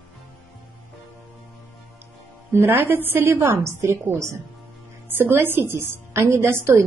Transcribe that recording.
Нравятся ли вам стрекозы? Согласитесь, они достойны.